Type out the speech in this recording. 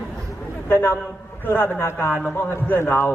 จะนำเครื่องราชบรรณาการมามอบให้เพื่อนเรา